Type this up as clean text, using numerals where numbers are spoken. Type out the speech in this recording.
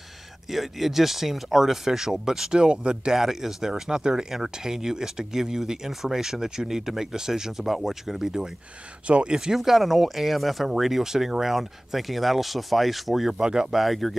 It just seems artificial, but still the data is there. It's not there to entertain you, it's to give you the information that you need to make decisions about what you're going to be doing. So if you've got an old AM/FM radio sitting around thinking that'll suffice for your bug out bag, your